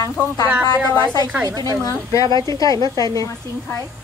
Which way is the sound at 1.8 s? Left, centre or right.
Left.